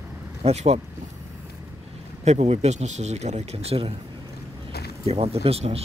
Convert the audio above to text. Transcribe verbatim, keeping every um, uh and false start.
That's what people with businesses have got to consider. You want the business.